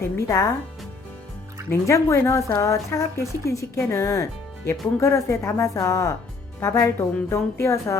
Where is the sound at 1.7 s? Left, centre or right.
Left.